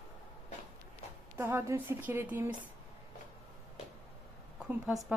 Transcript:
Daha dün silkelediğimiz kum paspas.